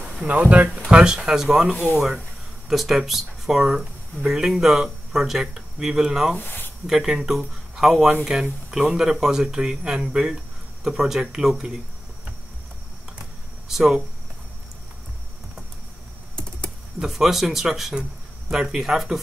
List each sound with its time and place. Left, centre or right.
0.3 s speech: right
0.8 s speech: centre
6.3 s speech: left
6.9 s speech: centre
13.7 s speech: centre
17.0 s speech: centre